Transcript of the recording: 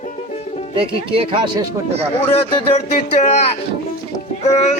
দেখি কে খা শেষ করতে পারে। ওরে তোদের দিতে।